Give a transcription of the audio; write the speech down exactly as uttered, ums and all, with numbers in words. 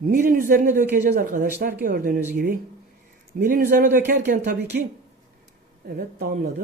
Milin üzerine dökeceğiz arkadaşlar. Gördüğünüz gibi. Milin üzerine dökerken tabii ki, evet, damladı.